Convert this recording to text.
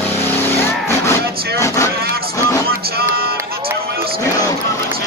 Let's hear it for Axe one more time in the two-wheel skill competition.